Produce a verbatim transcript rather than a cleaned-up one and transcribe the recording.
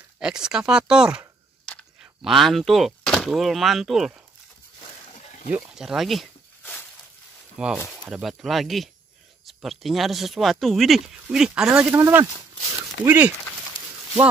Ekskavator. Mantul, mantul, mantul. Yuk cari lagi. Wow, ada batu lagi. Sepertinya ada sesuatu. Widih, widih, ada lagi teman-teman. Widih. Wow.